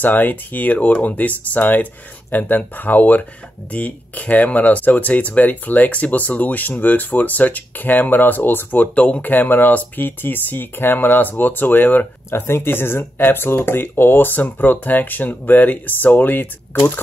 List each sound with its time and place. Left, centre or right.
0.0 s speech: left
8.9 s speech: left
9.2 s speech: left
12.3 s speech: left